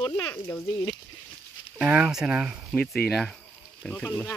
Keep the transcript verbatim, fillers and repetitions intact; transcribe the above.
Khốn nạn kiểu gì đấy. Nào xem nào, mít gì nào. Thưởng thức luôn.